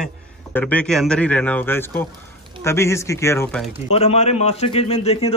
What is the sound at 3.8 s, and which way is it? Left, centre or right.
Speech, centre.